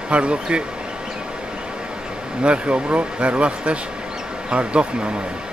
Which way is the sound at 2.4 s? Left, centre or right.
Right.